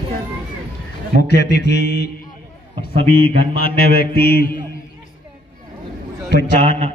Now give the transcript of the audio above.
मुख्य अतिथि और सभी गणमान्य व्यक्ति पंचान।